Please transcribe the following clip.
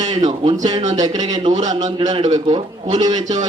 ಹುಣಸೆ ಹಣ್ಣು ಒಂದು ಎಕರೆಗೆ 111 ಗಿಡ ನೆಡಬೇಕು. ಕೂಲಿ ವೆಚ್ಚವಾಗಿ.